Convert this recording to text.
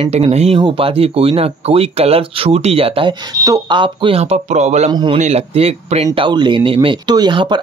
Printing नहीं हो पाती, कोई ना कोई कलर छूट ही जाता है, तो आपको यहाँ पर प्रॉब्लम होने लगती है प्रिंट आउट लेने में। तो यहाँ पर